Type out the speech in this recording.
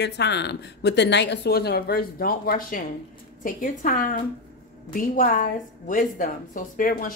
Your time. With the Knight of Swords in reverse, don't rush in. Take your time. Be wise. Wisdom. So Spirit wants